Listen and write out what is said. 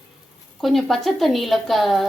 கொஞ்சம் பச்சை தண்ணியில்.